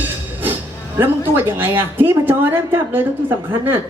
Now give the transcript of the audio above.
แล้วมึงตรวจยังไงอะ ที่ประจรนะจับเลยตรงจุดสำคัญน่ะ